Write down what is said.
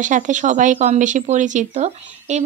সাথে সবাই কম বেশি পরিচিত। এই।